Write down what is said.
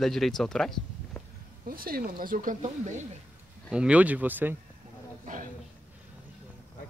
Dá direitos autorais? Não sei, mano, mas eu canto tão bem, velho. Humilde você.